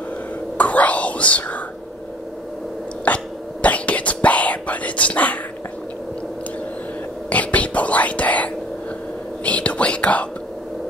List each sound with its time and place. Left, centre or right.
0.6 s whispering: left
3.1 s cough: left
3.6 s whispering: left
7.2 s whispering: left